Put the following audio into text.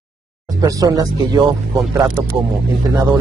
Personas que yo contrato como entrenadores.